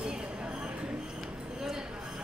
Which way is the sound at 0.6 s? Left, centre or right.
Right.